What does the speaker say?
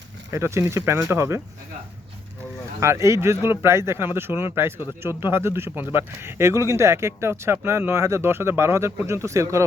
এটা হচ্ছে নিচে প্যানেলটা হবে। আর এই ড্রেসগুলোর প্রাইস দেখেন, আমাদের শোরুমের প্রাইস কত, 14,250। বাট এগুলো কিন্তু এক একটা হচ্ছে আপনার 9,000, 10,000, 12,000 পর্যন্ত সেল করা।